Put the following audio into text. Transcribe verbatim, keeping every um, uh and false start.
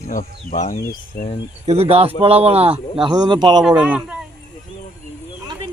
বাঙ্গির Saint. কিন্তু গাছ পড়াবো না, গাছের জন্য পাড়া পড়ে না। আমাদের।